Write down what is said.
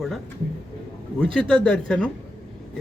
కూడా ఉచిత దర్శనం.